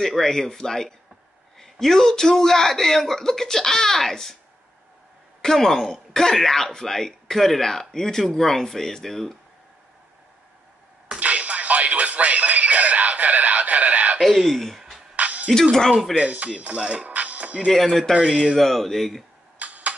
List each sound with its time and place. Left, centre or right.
0.0 s a man's voice: centre
5.4 s a man's voice: centre
11.1 s music: right
14.2 s speech: centre
15.1 s music: right
16.4 s speech: right
17.7 s speech: centre
18.1 s speech: centre
18.6 s speech: centre
19.6 s camera: right